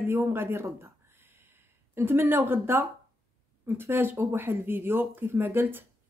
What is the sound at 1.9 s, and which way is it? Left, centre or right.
A woman's voice, right.